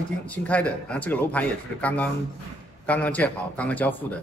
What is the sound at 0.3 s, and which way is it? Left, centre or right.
A man's voice, centre.